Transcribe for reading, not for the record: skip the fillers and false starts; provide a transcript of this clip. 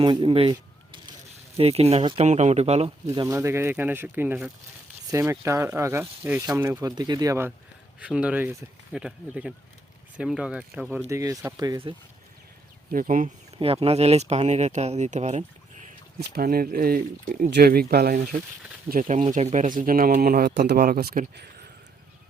এই কীটনাশকটা মোটামুটি ভালো। যদি আমরা দেখি এখানে কীটনাশক সেম একটা আগা এই সামনে উপর দিকে দিয়ে আবার সুন্দর হয়ে গেছে। এটা এই দেখেন সেম ডগা একটা উপর দিকে সাপ হয়ে গেছে এরকম। আপনার চাইলে ইস্পাহানির এটা দিতে পারেন, ইস্পাহানির এই জৈবিক বালাইনাশক, যেটা মোজাক ভাইরাসের জন্য আমার মনে হয় অত্যন্ত ভালো কাজ করে।